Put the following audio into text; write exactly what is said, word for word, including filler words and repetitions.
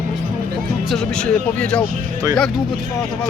Po prostu pokrótce, żebyś e, powiedział, To ja- jak długo trwała ta walka.